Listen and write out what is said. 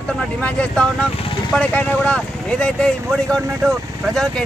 Demand చేస్తూ ఉన్నాం. ఇప్పటికైనా కూడా ఏదైతే ఈ మోడీ గవర్నమెంట్ ప్రజలకు.